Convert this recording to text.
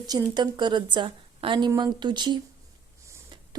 चिंतन करत जा आणि मग तुझी.